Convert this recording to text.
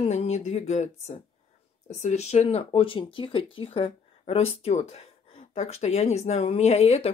Не двигается. Совершенно очень тихо-тихо растет. Так что я не знаю, у меня и это.